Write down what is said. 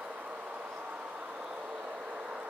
(no speech)